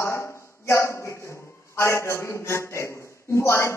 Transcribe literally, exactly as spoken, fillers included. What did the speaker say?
है या बुद्ध हो, आलेख रबीन्द्रनाथ टैगोर। इनको आलेख।